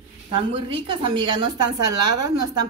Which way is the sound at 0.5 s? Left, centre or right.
Centre.